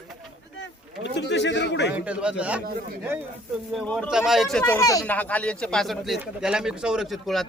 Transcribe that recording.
तुमचं क्षेत्र कुठे? वरचा मा 164 आणि हा खाली 165, त्याला मी संरक्षित कुळात.